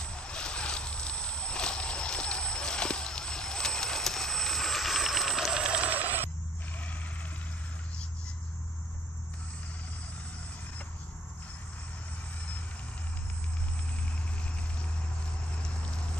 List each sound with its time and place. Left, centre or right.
0.0 s vehicle: centre
5.5 s music: centre
5.9 s telephone bell ringing: right
15.6 s horse: centre